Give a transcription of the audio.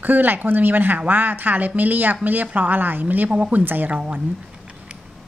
คือหลายคนจะมีปัญหาว่าทาเล็บไม่เรียบไม่เรียบเพราะอะไร ไม่เรียบเพราะว่าคุณใจร้อน